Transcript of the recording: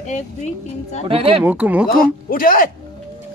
1 2 3 4। हुकुम हुकुम हुकुम। उठ्यो है।